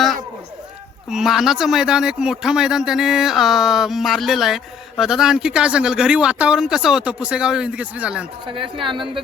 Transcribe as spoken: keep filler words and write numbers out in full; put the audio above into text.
मानाचं मैदान, एक मोठं मैदान त्याने अं, मारलेलं आहे. अं, दादा, आणखी काय सांगाल? घरी वातावरण कसं होतं पुसेगाव हिंदकेसरी झाल्यानंतर? सगळ्यांनी आनंद.